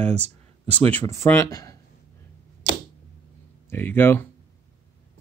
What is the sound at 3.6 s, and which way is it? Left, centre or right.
Speech, centre.